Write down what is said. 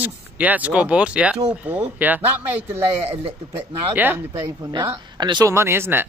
Yeah, scoreboard, yeah. Scoreboard. Yeah. That may delay it a little bit now, down the bay from that. And it's all money, isn't it?